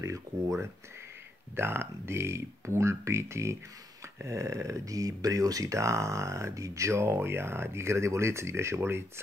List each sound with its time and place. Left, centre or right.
0.0 s speech: right
1.6 s speech: right